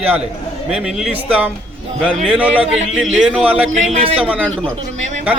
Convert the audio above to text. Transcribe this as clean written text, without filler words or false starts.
చేయాలి. మేము ఇల్లు ఇస్తాం, లేని వాళ్ళకి ఇల్లు ఇస్తామని అంటున్నారు. కానీ